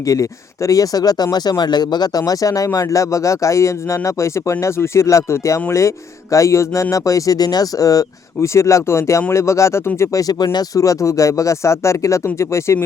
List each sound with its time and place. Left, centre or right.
0.0 s speech: left
10.8 s speech: left